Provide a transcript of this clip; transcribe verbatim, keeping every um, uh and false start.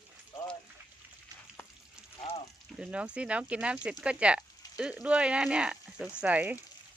ดูน้องสิน้องกินน้ำเสร็จก็จะอึด้วยนะเนี่ยสงสัย